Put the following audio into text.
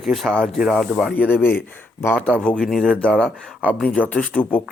সাহায্যের হাত বাড়িয়ে দেবে। ভাতা ভগিনীদের দ্বারা আপনি যথেষ্ট উপকৃত।